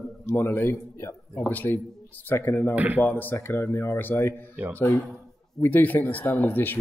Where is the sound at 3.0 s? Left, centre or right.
Left.